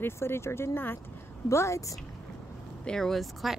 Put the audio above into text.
Footage or did not, but there was quite